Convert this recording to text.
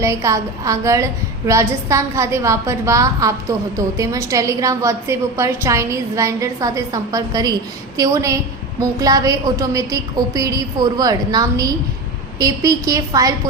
લઈ આગળ રાજસ્થાન ખાતે વાપરવા આપતો હતો. તેમજ ટેલિગ્રામ, વોટ્સએપ ઉપર ચાઇનીઝ વેન્ડર સાથે સંપર્ક કરી તેઓને મોકલાવે automatic OPD forward નામની એપીકે ફાઇલ.